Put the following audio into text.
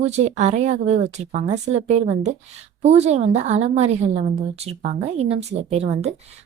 பூஜை அறையாகவே வச்சுருப்பாங்க. சில பேர் வந்து பூஜை வந்து அலமாரிகளில் வந்து வச்சுருப்பாங்க. இன்னும் சில பேர் வந்து